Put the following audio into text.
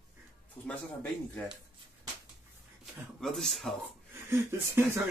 Volgens mij staat haar been niet recht. Wat is dat? Dit is zo'n